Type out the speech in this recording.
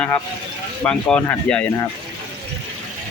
นะครับ บางกอนหาดใหญ่นะครับ